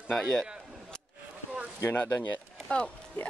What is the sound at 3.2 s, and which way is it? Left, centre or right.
Speech, left.